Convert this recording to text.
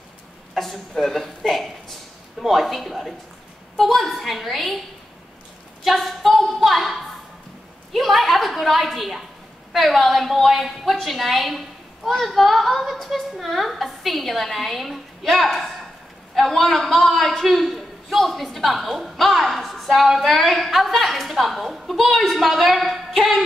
A superb effect. The more I think about it. For once, Henry, just for once, you might have a good idea. Very well then, boy. What's your name? Oliver, Oliver Twist, ma'am. A singular name. Yes, and one of my choosing. Yours, Mr. Bumble. Mine, Mrs. Sowerberry. How's that, Mr. Bumble? The boy's mother came.